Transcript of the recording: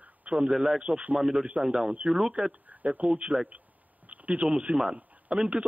from the likes of Mamelodi Sundowns. You look at a coach like Pitso Mosimane. I mean, Pitso